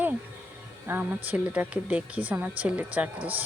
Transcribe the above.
আমার ছেলেটাকে দেখিস, আমার ছেলে চাকরি।